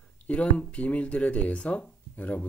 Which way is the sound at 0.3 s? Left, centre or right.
Left.